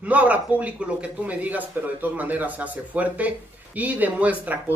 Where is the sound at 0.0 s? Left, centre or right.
Right.